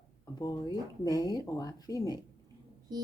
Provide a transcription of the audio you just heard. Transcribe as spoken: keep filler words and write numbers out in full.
A boy, male or female? He.